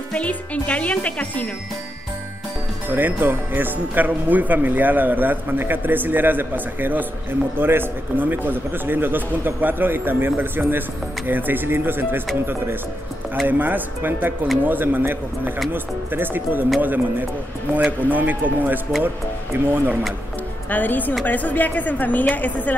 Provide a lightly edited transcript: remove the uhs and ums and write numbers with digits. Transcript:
Feliz en Caliente Casino. Sorento es un carro muy familiar, la verdad. Maneja tres hileras de pasajeros en motores económicos de 4 cilindros 2.4 y también versiones en 6 cilindros en 3.3. Además, cuenta con modos de manejo. Manejamos tres tipos de modos de manejo: modo económico, modo sport y modo normal. Padrísimo. Para esos viajes en familia, este es el